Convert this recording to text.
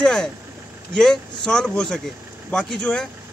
है ये सॉल्व हो सके। बाकी जो है।